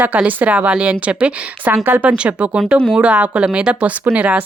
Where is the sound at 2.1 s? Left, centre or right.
Right.